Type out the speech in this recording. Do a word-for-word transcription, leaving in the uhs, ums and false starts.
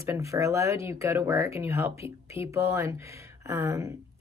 Been furloughed, you go to work and you help pe- people, and um,